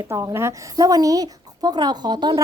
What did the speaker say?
ตองนะคะ แล้ววันนี้พวกเราขอต้อนรับ